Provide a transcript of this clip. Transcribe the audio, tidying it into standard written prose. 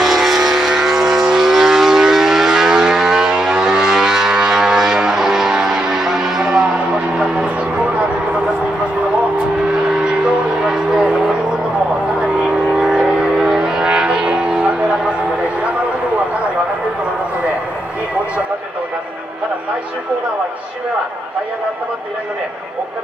ただ最終コーナーは1周目はタイヤが温まっていないので、ここから。